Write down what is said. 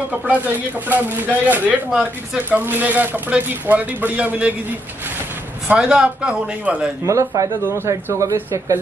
कपड़ा चाहिए कपड़ा मिल जाएगा, रेट मार्केट से कम मिलेगा, कपड़े की क्वालिटी बढ़िया मिलेगी जी, फायदा आपका होने ही वाला है जी। मतलब फायदा दोनों साइड से होगा, बस चेक कर।